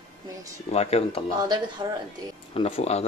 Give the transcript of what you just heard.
ماشي. وبعد كده بنطلعها. درجة حرارة قد إيه؟ كنا فوق على.